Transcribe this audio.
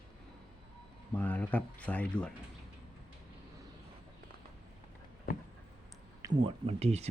มาแล้วครับสายด่วน งวดวันที่